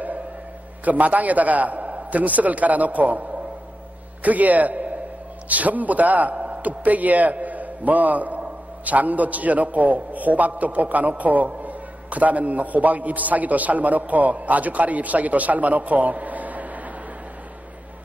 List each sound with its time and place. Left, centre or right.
0.8 s a man's voice: right